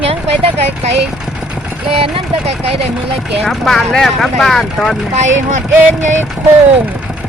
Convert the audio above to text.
ยังไปแต่ไกลๆ แลนั่นแต่ไกลๆได้มือละแกง กลับบ้านแล้วกลับบ้านตอนนี้ ไปฮอดเอ็นใหญ่โค้ง